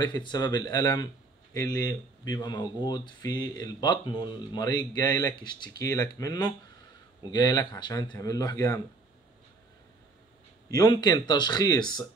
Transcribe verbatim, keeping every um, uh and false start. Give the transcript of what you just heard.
سبب الألم اللي بيبقى موجود في البطن والمريض جاي لك يشتكي لك منه وجاي لك عشان تعمل له حجامة. يمكن تشخيص.